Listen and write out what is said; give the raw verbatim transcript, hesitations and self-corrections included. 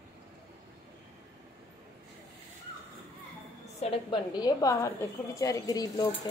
सड़क बन रही है बाहर, देखो बेचारे गरीब लोग।